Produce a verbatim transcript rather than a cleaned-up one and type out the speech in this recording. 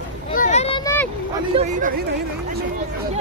هنا هنا هنا هنا.